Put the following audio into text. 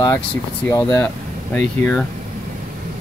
Locks, you can see all that right here.